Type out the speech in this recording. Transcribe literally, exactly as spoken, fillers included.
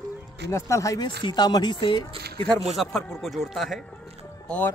ये national highway Sitamarhi से इधर मुजफ्फरपुर को जोड़ता है और।